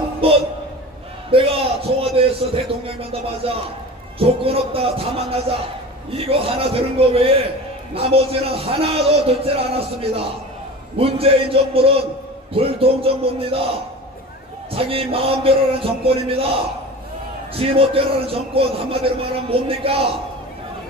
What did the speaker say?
번 내가 청와대에서 대통령 면담하자, 조건 없다, 다 만나자, 이거 하나 들은 거 외에 나머지는 하나도 듣질 않았습니다. 문재인 정부는 불통정부입니다. 자기 마음대로라는 정권입니다. 지멋대로라는 정권, 한마디로 말하면 뭡니까?